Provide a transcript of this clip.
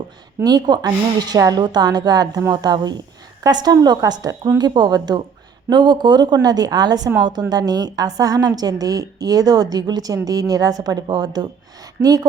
నీకు అన్ని విషయాలు తానుగా అర్థమవుతాయి. కష్టంలో కృంగిపోవద్దు. నువ్వు కోరుకున్నది ఆలస్యం అవుతుందని అసహనం చెంది, ఏదో దిగులు చెంది నిరాశపడిపోవద్దు. నీకు.